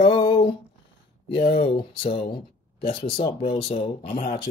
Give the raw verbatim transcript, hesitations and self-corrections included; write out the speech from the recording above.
Yo, so that's what's up, bro. So I'm gonna holler.